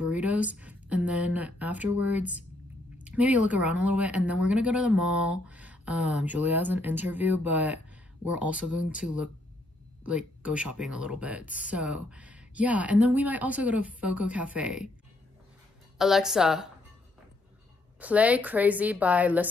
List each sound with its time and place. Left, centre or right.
0.0 s speech: centre
16.0 s speech: centre
18.0 s speech: centre